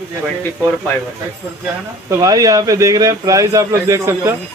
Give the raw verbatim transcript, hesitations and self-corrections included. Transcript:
Twenty four five hundred. तो भाई यहाँ पे देख रहे हैं प्राइस आप लोग देख सकते हो।